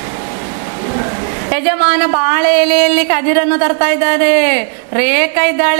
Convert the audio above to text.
ಯಜಮಾನ ಬಾಳೆ ಎಲೆಯಲ್ಲಿ ಕದಿರನ್ನು ತರ್ತಾ ಇದ್ದಾರೆ. ರೇಖಾ ಇದ್ದಾಳೆ.